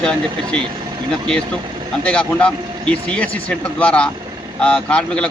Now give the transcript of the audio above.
అని చెప్పేసి విజ్ఞప్తి చేస్తూ, అంతేకాకుండా ఈ సిఎస్సి సెంటర్ ద్వారా కార్మికులకు.